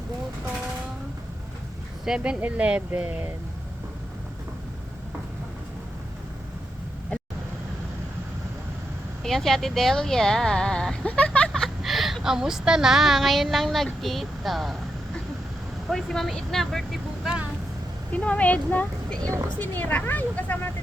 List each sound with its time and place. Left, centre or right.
2.0 s speech: centre
9.2 s speech: centre
11.8 s a woman's voice: centre
15.9 s a woman's voice: centre
18.1 s speech: left